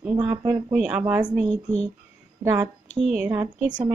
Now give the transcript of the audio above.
वहाँ पर कोई आवाज़ नहीं थी। रात के समय।